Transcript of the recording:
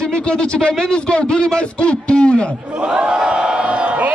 De mim quando tiver menos gordura e mais cultura.